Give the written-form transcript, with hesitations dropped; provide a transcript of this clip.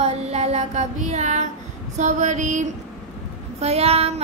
لك بها صبري فيا.